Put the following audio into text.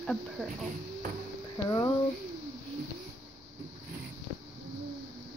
A pearl. Pearl.